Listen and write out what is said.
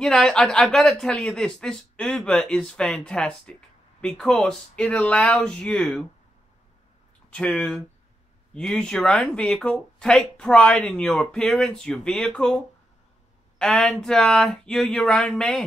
You know, I got to tell you this. This Uber is fantastic because it allows you to use your own vehicle, take pride in your appearance, your vehicle, and you're your own man.